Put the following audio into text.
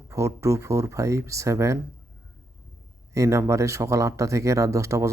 42457। এই নাম্বারে সকাল 8টা থেকে রাত 10টা পর্যন্ত।